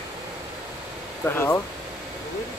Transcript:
The hell?